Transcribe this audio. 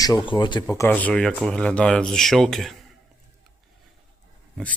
Щелкувати показую, як виглядають защёлки. Ось.